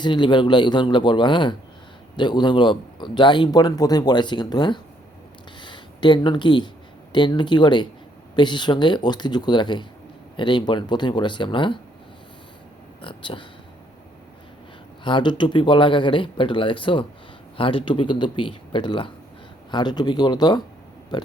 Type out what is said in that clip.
লিভারগুলো উদাহরণগুলো পড়বা, হ্যাঁ, যে উদাহরণগুলো যা ইম্পর্টেন্ট প্রথমে পড়াইছি কিন্তু, হ্যাঁ। টেন্ডন কি? টেন্ডন কি করে? পেশির সঙ্গে অস্থি যুক্ত রাখে, এটা ইম্পর্টেন্ট, প্রথমে পড়াইছি আমরা, হ্যাঁ। আচ্ছা, হাঁটুর টুপি বলা হয় কাকে রে? পেটেলা, দেখছো? হাঁটুর টুপি কিন্তু পি, পেটেলা। হাঁটুর টুপি কি বলতো?